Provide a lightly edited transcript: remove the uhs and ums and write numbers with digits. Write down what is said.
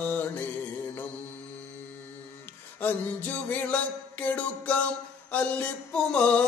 അഞ്ചു വിളക്കെടുക്കാം അല്ലിപ്പുമാ.